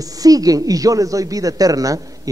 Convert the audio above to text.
Siguen y yo les doy vida eterna.